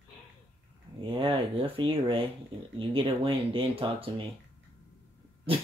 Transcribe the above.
Yeah, good for you, Ray. You get a win and then talk to me.